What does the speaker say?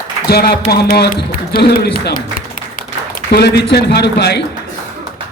জনাব মোহাম্মদ জহিরুল ইসলাম। তুলে দিচ্ছেন ফারুক ভাই।